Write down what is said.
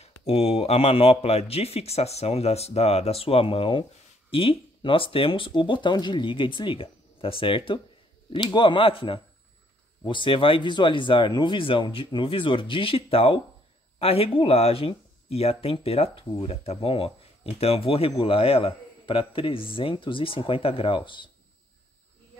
A manopla de fixação da sua mão e nós temos o botão de liga e desliga, tá certo? Ligou a máquina, você vai visualizar no visor digital a regulagem e a temperatura, tá bom? Ó, então eu vou regular ela para 350 graus.